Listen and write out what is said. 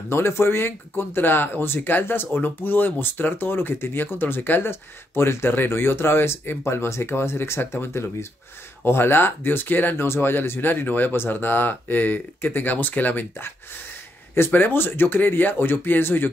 No le fue bien contra Once Caldas o no pudo demostrar todo lo que tenía contra Once Caldas por el terreno. Y otra vez en Palmaseca va a ser exactamente lo mismo. Ojalá, Dios quiera, no se vaya a lesionar y no vaya a pasar nada que tengamos que lamentar. Esperemos, yo creería, o yo pienso y yo